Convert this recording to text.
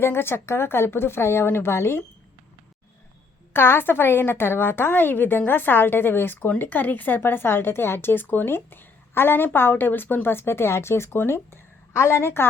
విధంగా చక్కగా కలుపుతూ ఫ్రై అవనివ్వాలి. కాస్త ఫ్రై అయిన తర్వాత ఈ విధంగా సాల్ట్ అయితే వేసుకోండి. కర్రీకి సరిపడా సాల్ట్ అయితే యాడ్ చేసుకొని, అలానే పావు టేబుల్ స్పూన్ పసుపు అయితే యాడ్ చేసుకొని, అలానే.